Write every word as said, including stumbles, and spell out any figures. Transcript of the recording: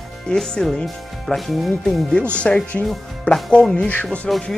Excelente para quem entendeu certinho para qual nicho você vai utilizar.